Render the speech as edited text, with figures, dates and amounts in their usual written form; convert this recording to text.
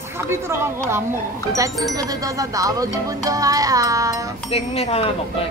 삽이 들어간 건 안 먹어. 부자 친구들 둬서 너무 기분 좋아요. 생맥 하나 먹고.